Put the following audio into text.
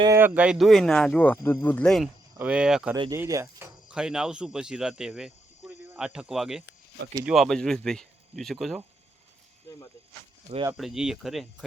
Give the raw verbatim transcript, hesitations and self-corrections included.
એ ગાય દોઈને આ જુઓ, દૂધ બૂધ લઈને હવે ઘરે જઈ રહ્યા. ખાઈને આવશું પછી રાતે હવે આઠક વાગે. બાકી જો આ બાજુ રોહિતભાઈ જોઈ શકો છો. હવે આપણે જઈએ ઘરે.